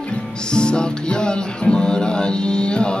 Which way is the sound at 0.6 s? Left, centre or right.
Centre.